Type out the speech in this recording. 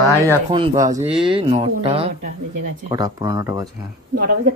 প্রায় এখন বাজে 9টা, বেজে গেছে। কটা? 8:45 বাজে। হ্যাঁ, 9টা বাজে।